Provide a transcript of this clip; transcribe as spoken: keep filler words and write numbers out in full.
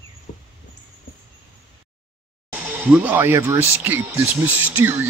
Will I ever escape this mysterious